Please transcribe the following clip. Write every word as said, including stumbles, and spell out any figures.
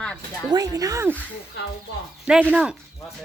โอ้ยพี่น้อง ได้พี่น้อง